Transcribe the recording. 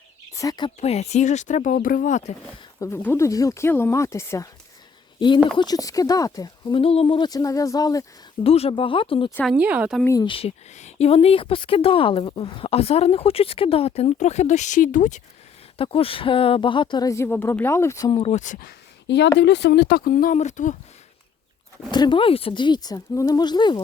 Це капець, їх же ж треба обривати. Будуть гілки ламатися. І не хочуть скидати. У минулому році нав'язали дуже багато, ну ця ні, а там інші. І вони їх поскидали, а зараз не хочуть скидати. Ну, трохи дощі йдуть. Також багато разів обробляли в цьому році. І я дивлюся, вони так намертво тримаються, дивіться, ну неможливо.